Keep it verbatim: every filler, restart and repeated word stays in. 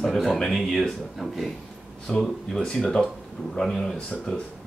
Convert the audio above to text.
Like that for many years. Uh. Okay. So you will see the dog running around in circles.